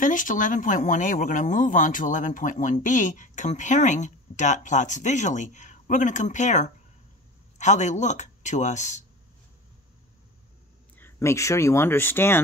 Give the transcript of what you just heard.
Finished 11.1a, we're going to move on to 11.1b, comparing dot plots visually. We're going to compare how they look to us. Make sure you understand.